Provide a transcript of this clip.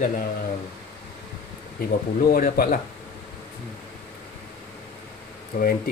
Dalam 50 dapat lah. Kalau antik.